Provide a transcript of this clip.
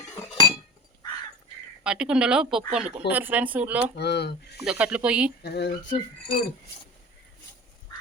మట్టి కుండలో పప్పు వండుకుంటారు ఫ్రెండ్స్ ఊర్లో. ఇదో కట్లు పొయ్యి. చూడు.